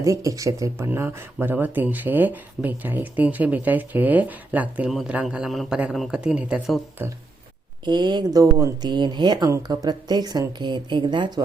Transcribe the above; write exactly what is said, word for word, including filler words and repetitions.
अधिक एकशे त्रेपन्न बरोबर तीनशे बेचाळीस. तीनशे बेचाळीस खिळे लागतील मुद्रांकाला, म्हणून पर्याय क्रमांक तीन हे त्याचं उत्तर. एक, दोन, तीन हे अंक प्रत्येक संख्येत एकदाच.